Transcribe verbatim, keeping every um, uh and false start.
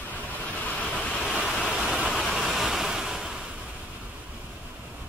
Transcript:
(no speech)